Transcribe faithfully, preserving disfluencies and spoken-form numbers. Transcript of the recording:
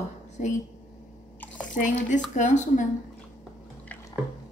Sem, sem o descanso mesmo.